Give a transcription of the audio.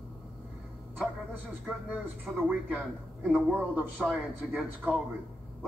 Tucker, this is good news for the weekend in the world of science against COVID.